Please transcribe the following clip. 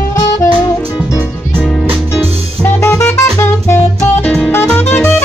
(no speech)